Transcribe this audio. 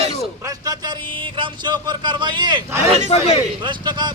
भ्रष्टाचारी ग्रामसेवकवर कारवाई. भ्रष्ट.